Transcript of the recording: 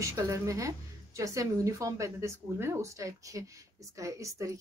Colour में है, जैसे हम यूनिफॉर्म पहनते थे स्कूल में उस टाइप के इसका इस तरीके।